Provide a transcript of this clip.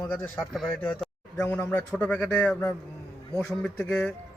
আমার কাছে 60টা ভ্যারাইটি হয়তো, যেমন আমরা ছোটো প্যাকেটে আপনার মৌসুম্বির থেকে।